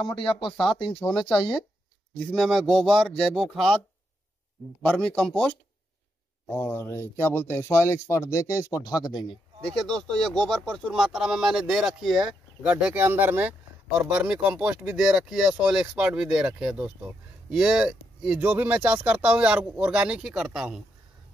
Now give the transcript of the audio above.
मोटी आपको 7 इंच होने चाहिए, जिसमें मैं गोबर, जैवो खाद, वर्मी कंपोस्ट और क्या बोलते हैं सॉइल एक्सपर्ट दे के इसको ढक देंगे। देखिए दोस्तों, ये गोबर प्रचुर मात्रा में मैंने दे रखी है गड्ढे के अंदर में, और वर्मी कंपोस्ट भी दे रखी है, सॉइल एक्सपर्ट भी दे रखे है दोस्तों। ये जो भी मैं चाष करता हूँ यार ऑर्गेनिक ही करता हूँ।